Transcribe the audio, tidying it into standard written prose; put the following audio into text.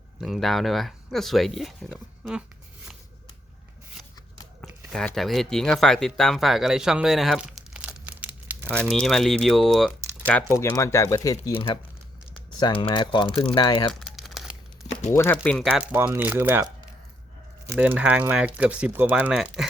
หนึ่งดาวด้วยวะก็สวยดีนะครับ การ์ดจากประเทศจีนก็ฝากติดตามฝากอะไรช่องด้วยนะครับ วันนี้มารีวิวการ์ดโปเกมอนจากประเทศจีนครับ สั่งมาของเพิ่งได้ครับ โอ้ถ้าเป็นการ์ดปลอมนี่คือแบบ เดินทางมาเกือบ10กว่าวันน่ะ